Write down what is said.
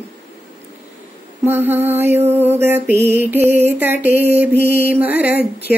महायोगपीठे तटे भीमरथ्यां।